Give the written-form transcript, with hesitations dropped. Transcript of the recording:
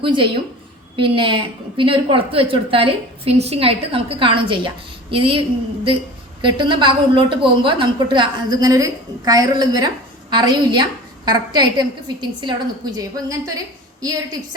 ചെയ്യും. പിന്നെ ഒരു കുളത്ത് വെച്ച് കൊടുത്താൽ ഫിനിഷിംഗ് ആയിട്ട് നമുക്ക് കാണും ചെയ്യാം. ഇത് കെട്ടുന്ന ഭാഗം ഉള്ളോട്ട് പോകുമ്പോൾ നമുക്കിട്ട് അതിങ്ങനെ ഒരു കയറുള്ള വിവരം അറിയില്ല. കറക്റ്റായിട്ട് നമുക്ക് ഫിറ്റിങ്സിൽ അവിടെ നിൽക്കുകയും ചെയ്യും. അപ്പോൾ ഇങ്ങനത്തെ ഈ ഒരു ടിപ്സ്.